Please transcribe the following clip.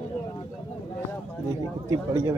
देखिए कितनी बढ़िया।